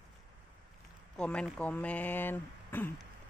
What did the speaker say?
Komen-komen.